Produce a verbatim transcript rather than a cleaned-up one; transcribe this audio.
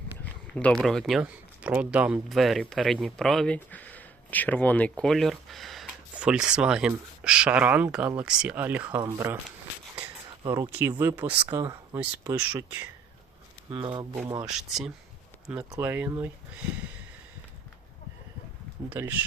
Доброго дня. Продам двері передні праві, червоний колір. Volkswagen Sharan Galaxy Alhambra. Роки випуска, ось пишуть на бумажці наклеєної. Далі.